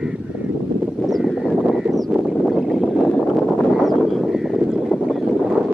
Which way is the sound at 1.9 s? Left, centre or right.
Centre.